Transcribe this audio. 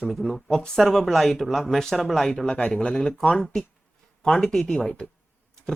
ശ്രമിക്കുന്നു. ഒബ്സർവബിൾ ആയിട്ടുള്ള, മെഷറബിൾ ആയിട്ടുള്ള കാര്യങ്ങൾ, അല്ലെങ്കിൽ ക്വാണ്ടിറ്റേറ്റീവ് ആയിട്ട്.